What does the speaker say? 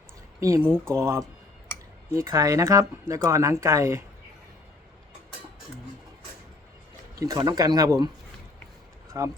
มีหมูกรอบ มีไข่นะครับ แล้วก็หนังไก่ กินข้าวนำกันครับผม ครับ